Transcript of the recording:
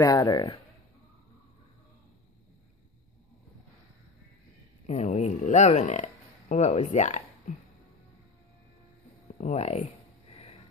Better. And we loving it. What was that? Why?